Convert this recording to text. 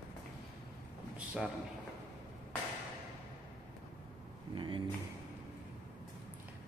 Besar nih. Nah, ini.